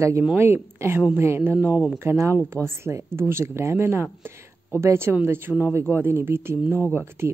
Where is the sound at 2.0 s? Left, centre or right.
Right.